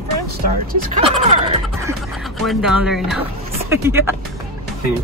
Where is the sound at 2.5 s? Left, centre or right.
Centre.